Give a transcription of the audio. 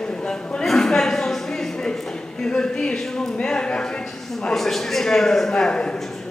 Dar colegii care s-au înscris pe hârtie și nu merg, acum ce să mai... O să știți că mai avem.